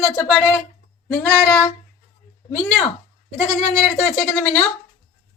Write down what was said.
ഒച്ചപ്പാടേ? നിങ്ങളാരാ? മിന്നോ, ഇതൊക്കെ എന്തിനാ അങ്ങനെ എടുത്ത് വെച്ചേക്കുന്ന മിന്നോ?